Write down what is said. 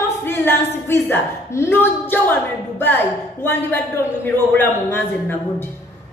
Freelance visa n'ojja wano e Dubai, wandibadde onyumirwa obulamu nga nze Nagudi.